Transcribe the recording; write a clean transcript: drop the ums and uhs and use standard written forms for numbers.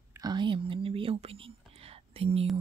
I am going to be opening the new